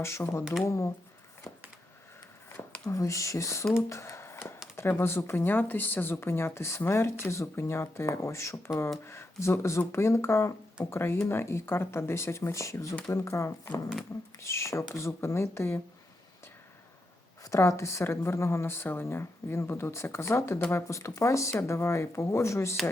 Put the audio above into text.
Вашого дому. Вищий суд. Треба зупинятися, зупиняти смерті, зупиняти, ось, щоб зупинка, Україна і карта 10 мечів. Зупинка, щоб зупинити втрати серед мирного населення. Він буде це казати: давай поступайся, давай погоджуйся.